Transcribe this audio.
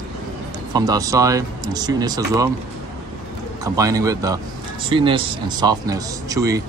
From the acai and sweetness as well, combining with the sweetness and softness, chewy.